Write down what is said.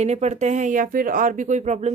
देने पड़ते हैं या फिर और भी कोई प्रॉब्लम।